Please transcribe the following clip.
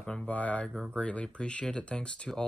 By, I greatly appreciate it. Thanks to all.